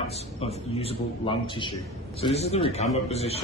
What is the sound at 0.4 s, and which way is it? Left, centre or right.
A man's voice, centre.